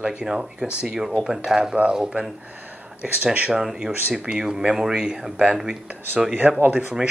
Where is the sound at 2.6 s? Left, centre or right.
Right.